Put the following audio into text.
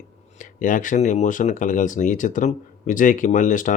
Action, emotion కలగాల్సిన ఈ చిత్రం విజయ్కి మళ్ళీ స్టార్.